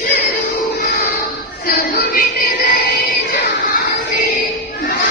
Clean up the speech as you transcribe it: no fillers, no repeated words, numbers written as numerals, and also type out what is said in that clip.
सब मिट गए जहां से।